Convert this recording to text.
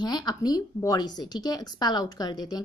हैं अपनी बॉडी से, ठीक है, एक्सपेल आउट कर देते हैं।